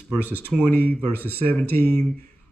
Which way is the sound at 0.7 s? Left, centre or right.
Left.